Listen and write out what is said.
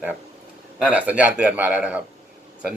นะครับ นั่นแหละสัญญาณเตือนมาแล้วนะครับ